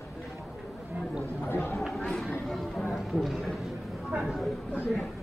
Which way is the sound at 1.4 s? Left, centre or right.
Left.